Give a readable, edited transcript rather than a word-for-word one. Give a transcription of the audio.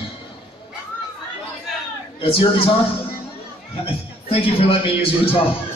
That's your guitar? Thank you for letting me use your guitar.